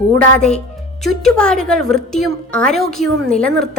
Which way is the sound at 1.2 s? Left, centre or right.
Centre.